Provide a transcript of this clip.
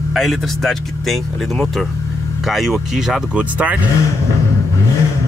A eletricidade que tem ali do motor. Caiu aqui já do Cold Start.